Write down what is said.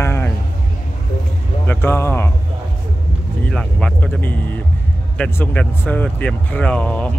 แล้วก็ ที่หลังวัดก็จะมี แดนเซอร์เตรียมพร้อม